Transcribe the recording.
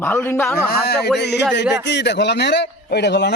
ভালো ডিমটা আনো, হাঁসটা কইলে লিগা, লিগা। এটা কি, এটা গলা নে রে? ওইটা গলা নে।